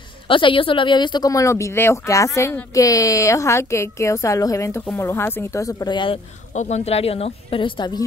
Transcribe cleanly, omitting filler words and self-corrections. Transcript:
O sea, yo solo había visto como en los videos que hacen, que, ajá, que, o sea, los eventos como los hacen y todo eso, pero ya al contrario no, pero está bien.